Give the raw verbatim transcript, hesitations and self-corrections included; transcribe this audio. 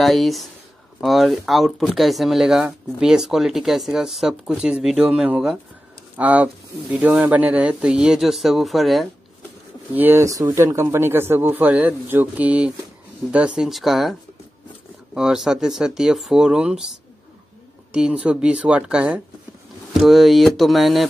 Price और output कैसे मिलेगा, बेस क्वालिटी कैसे का, सब कुछ इस वीडियो में होगा। आप वीडियो में बने रहे। तो ये जो सबवूफर है ये स्वीटन कंपनी का सबवूफर है जो कि दस इंच का है और साथ ही साथ ये फोर ओम्स तीन सौ बीस वाट का है। तो ये तो मैंने।